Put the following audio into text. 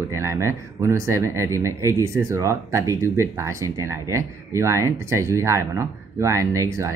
ကိုတင်လိုက်မယ်။ Windows 7 Ultimate 86ဆိုတော့32 bit version တင်လိုက်တယ်။ပြီးသွားရင်တစ်ချက်ရွေးထားတယ်ပေါ့နော်။ပြီးသွားရင် next ဆိုတာ။